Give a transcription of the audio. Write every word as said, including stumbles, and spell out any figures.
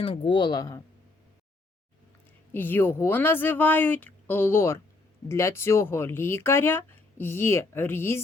Його називають лор. Для цього лікаря є різні.